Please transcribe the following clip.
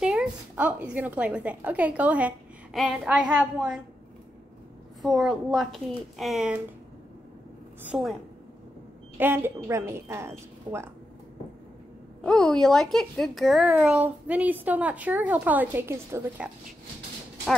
Stairs. Oh, he's gonna play with it. Okay, go ahead. And I have one for Lucky and Slim. And Remy as well. Oh, you like it? Good girl. Vinny's still not sure. He'll probably take his to the couch. All